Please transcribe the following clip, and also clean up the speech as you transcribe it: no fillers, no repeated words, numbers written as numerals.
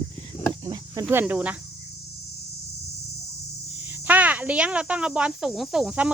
เห็นไหมเพื่อนๆดูนะ ถ้าเลี้ยงเราต้องเอาบอลสูงสูงเสมอ